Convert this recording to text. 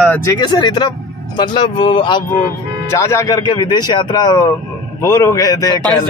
जेके sir, इतना मतलब अब जा जा करके विदेश यात्रा बोर हो गए थे।